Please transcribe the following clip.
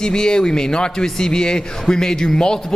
CBA, we may not do a CBA, we may do multiple.